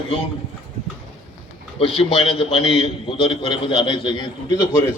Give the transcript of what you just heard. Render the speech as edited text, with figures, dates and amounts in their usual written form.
घेऊन पश्चिम वाहिन्याचं पाणी गोदावरी खोऱ्यामध्ये आणायचं, हे तुटीचं खोरे.